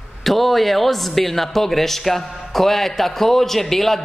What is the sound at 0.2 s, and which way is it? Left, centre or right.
Speech, centre.